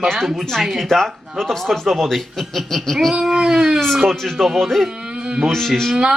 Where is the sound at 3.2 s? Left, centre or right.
Centre.